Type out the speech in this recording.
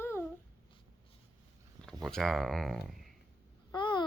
물어보자. 응.